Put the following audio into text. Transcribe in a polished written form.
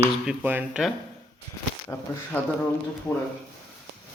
USB পয়েন্টটা আপনার সাধারণ যে ফোনের।